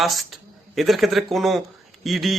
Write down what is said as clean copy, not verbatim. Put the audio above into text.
Trust, এদের ক্ষেত্রে কোনো ইডি।